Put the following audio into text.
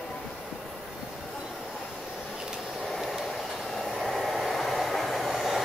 (no speech)